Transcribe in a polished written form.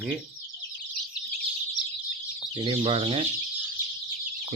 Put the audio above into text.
இதுலேயும் பாருங்கள்.